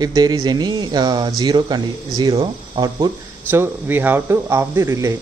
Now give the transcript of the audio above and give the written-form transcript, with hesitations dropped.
If there is any zero output, so we have to off the relay.